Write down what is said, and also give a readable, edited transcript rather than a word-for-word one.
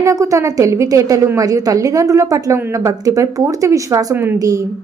ఆయనకు తన తెలివితేటలు మరియు తల్లిదండ్రుల పట్ల ఉన్న భక్తిపై పూర్తి విశ్వాసం ఉంది.